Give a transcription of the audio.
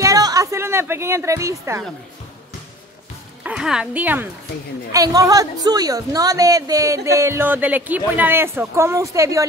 Quiero hacerle una pequeña entrevista. Dígame. Ajá, dígame. En ojos suyos, no de los del equipo y nada de eso. ¿Cómo usted vio el